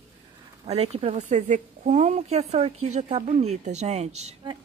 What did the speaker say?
Olha aqui pra vocês verem como que essa orquídea tá bonita, gente.